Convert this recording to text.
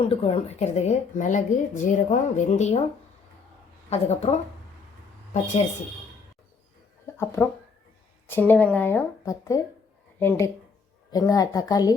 பூண்டு குழம்பு வைக்கிறதுக்கு மிளகு, ஜீரகம், வெந்தயம், அதுக்கப்புறம் பச்சரிசி, அப்புறம் சின்ன வெங்காயம் 10, 2 வெங்காயம் தக்காளி.